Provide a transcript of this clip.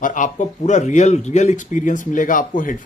और आपको पूरा रियल एक्सपीरियंस मिलेगा आपको हेडफोन।